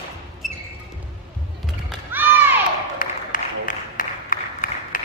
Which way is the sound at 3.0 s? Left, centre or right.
Left.